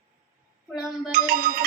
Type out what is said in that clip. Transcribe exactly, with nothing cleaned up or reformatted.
புலம்பல்.